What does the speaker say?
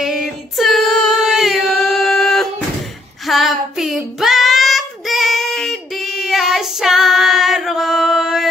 To you. Happy birthday, dear Sharon.